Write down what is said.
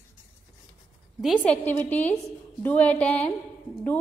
These activities do at home. Do.